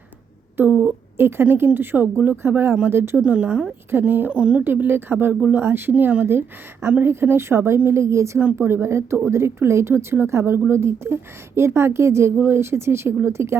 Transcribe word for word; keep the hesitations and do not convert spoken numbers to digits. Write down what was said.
তো এখানে কিন্তু সবগুলো খাবার আমাদের জন্য না, এখানে অন্য টেবিলের খাবারগুলো আসেনি আমাদের। আমরা এখানে সবাই মিলে গিয়েছিলাম পরিবারের, তো ওদের একটু লেট হচ্ছিলো খাবারগুলো দিতে। এর ফাঁকে যেগুলো এসেছে সেগুলো থেকে।